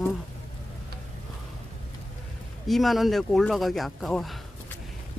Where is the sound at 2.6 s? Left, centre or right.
Centre.